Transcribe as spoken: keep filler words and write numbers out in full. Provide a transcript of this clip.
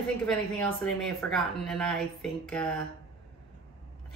Think of anything else that I may have forgotten, and I think, uh,